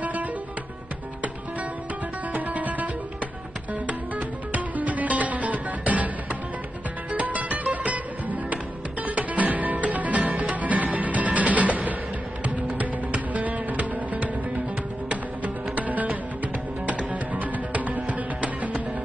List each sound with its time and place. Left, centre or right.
0.0 s music: right
2.3 s music: right
4.5 s music: right
7.1 s music: right